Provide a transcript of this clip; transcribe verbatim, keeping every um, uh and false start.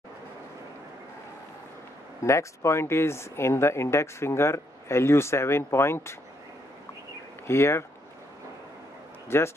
Next point is in the index finger, L U seven point. Here, just